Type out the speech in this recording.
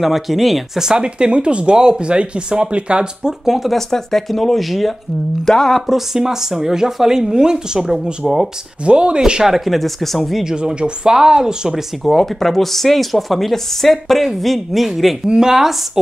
Da maquininha? Você sabe que tem muitos golpes aí que são aplicados por conta desta tecnologia da aproximação. Eu já falei muito sobre alguns golpes. Vou deixar aqui na descrição vídeos onde eu falo sobre esse golpe para você e sua família se prevenirem. Mas